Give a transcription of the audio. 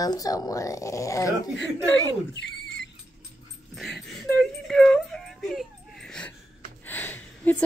Someone hand. No, you don't. No, you don't, baby. It's